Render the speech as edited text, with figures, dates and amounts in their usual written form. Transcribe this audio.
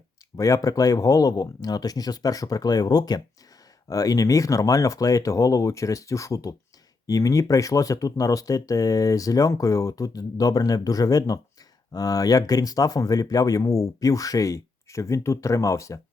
Бо я приклеїв голову, точніше, спершу приклеїв руки і не міг нормально вклеїти голову через цю шуту. І мені прийшлося тут наростити зеленкою, тут добре не дуже видно, як грінстафом виліпляв йому пів шиї, щоб він тут тримався.